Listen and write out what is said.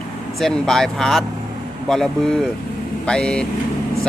เส้นบายพาสบรบือไป